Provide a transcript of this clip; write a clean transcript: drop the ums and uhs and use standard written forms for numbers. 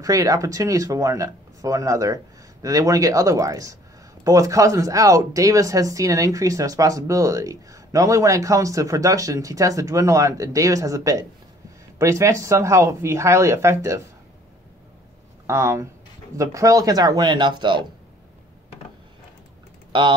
Created opportunities for one another that they wouldn't get otherwise. But with Cousins out, Davis has seen an increase in responsibility. Normally when it comes to production, he tends to dwindle on, and Davis has a bit. But he's managed to somehow be highly effective. The Pelicans aren't winning enough, though.